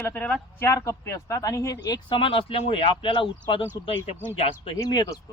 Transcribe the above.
तर याला चार कप्पे असतात आणि हे एक समान असल्यामुळे आपल्याला उत्पादन सुद्धा याच्यापासून जास्त हे मिळत असतं.